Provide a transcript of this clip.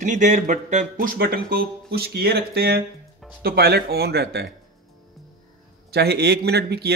इतनी देर push button को push किए रखते हैं तो पायलट ऑन रहता है, चाहे 1 मिनट भी किए।